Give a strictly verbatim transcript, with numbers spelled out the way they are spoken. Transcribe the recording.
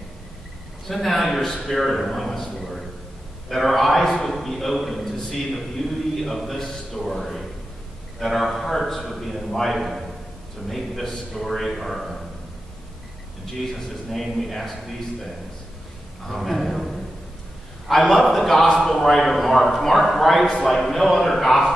Send now your Spirit among us, Lord, that our eyes would be open to see the beauty of this story, that our hearts would be enlivened to make this story our own. In Jesus' name we ask these things. Amen. I love the gospel writer Mark. Mark writes like no other gospel.